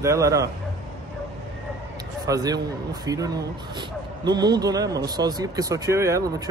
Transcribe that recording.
Dela era fazer um filho no mundo, né, mano? Sozinho, porque só tinha eu e ela, não tinha.